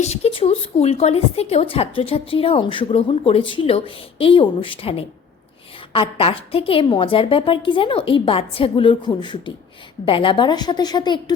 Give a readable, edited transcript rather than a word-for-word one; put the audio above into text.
বেশ কিছু school college থেকেও ছাত্রছাত্রীরা অংশগ্রহণ করেছিল এই অনুষ্ঠানে। আর তার থেকে মজার ব্যাপার কি জানো, এই বাচ্চাগুলোর খুনসুটি। বেলা বাড়ার সাথে সাথে একটু।